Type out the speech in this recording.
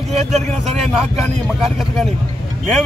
ఏది జరిగినా సరే నాకు కానీ మా కార్యకర్త కానీ మేము.